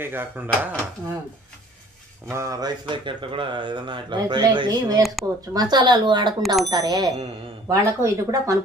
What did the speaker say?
కాకుండా మా రైస్ లేక అట్లా కూడా ఏదైనా ఇట్లా ఫ్రైడ్ రైస్ వేసుకోవచ్చు. మసాలాలు వాడకుండా ఉంటారే వాళ్ళకు ఇది కూడా.